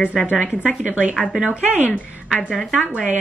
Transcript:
That I've done it consecutively, I've been okay, and I've done it that way.